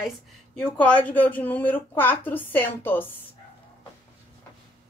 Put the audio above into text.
E o código é o de número 400.